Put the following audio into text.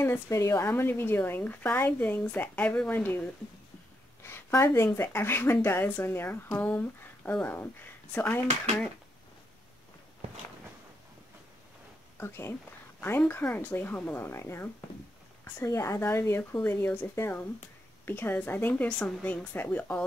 In this video, I'm going to be doing 5 things that everyone does when they're home alone. So I'm currently home alone right now. So yeah, I thought it'd be a cool video to film because I think there's some things that we all